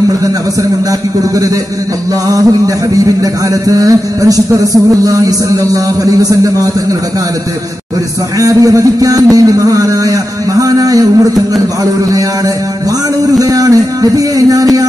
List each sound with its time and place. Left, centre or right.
2.2 s a man's voice: right
8.4 s a man's voice: right
13.4 s speech: right